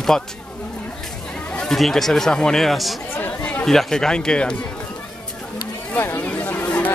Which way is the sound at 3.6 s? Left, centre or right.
Centre.